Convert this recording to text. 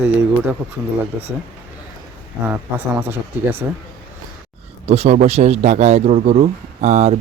এই গরুটা খুব সুন্দর লাগতেছে, পাছা মাছা সব ঠিক আছে। তো সর্বশেষ ঢাকা এগ্রোর গরু আর।